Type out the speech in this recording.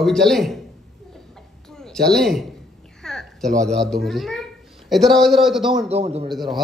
अभी चलें चलें? हाँ। चलो आ जाओ, हाथ दो मुझे। इधर आओ, इधर आओ, इधर 2 मिनट, 2 मिनट, 2 minute इधर आओ।